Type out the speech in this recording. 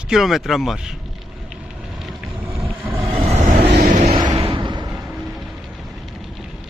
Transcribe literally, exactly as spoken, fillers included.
Kilometrem var.